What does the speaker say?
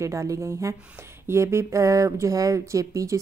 डाली गई हैं। ये भी जो है चेपी।